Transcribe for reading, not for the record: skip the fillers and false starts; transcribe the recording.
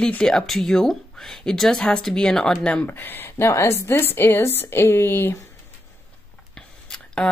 Completely up to you. It just has to be an odd number. Now, as this is a